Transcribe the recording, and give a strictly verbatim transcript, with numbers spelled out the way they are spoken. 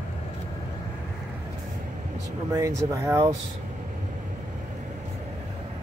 This remains of a house.